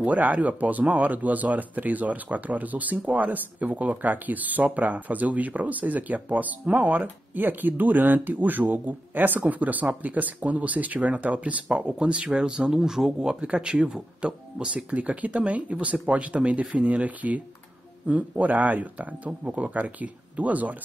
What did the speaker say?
O horário após 1 hora, 2 horas, 3 horas, 4 horas ou 5 horas. Eu vou colocar aqui só para fazer o vídeo para vocês aqui após 1 hora e aqui durante o jogo. Essa configuração aplica-se quando você estiver na tela principal ou quando estiver usando um jogo ou aplicativo. Então você clica aqui também e você pode também definir aqui um horário, tá? Então vou colocar aqui 2 horas.